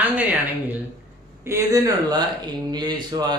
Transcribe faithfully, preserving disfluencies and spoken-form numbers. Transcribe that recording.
അങ്ങനെയാണെങ്കിൽ ഇതിനുള്ള ഇംഗ്ലീഷ് വാക്ക്.